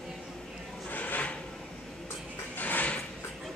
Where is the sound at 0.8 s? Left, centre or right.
Left.